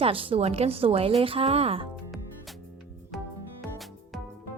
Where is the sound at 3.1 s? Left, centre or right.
Centre.